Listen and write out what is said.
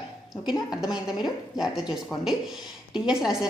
ఓకేనా, అర్థమైందా? మీరు జాగ్రత్త చేసుకోండి. టిఎస్ రాశాను.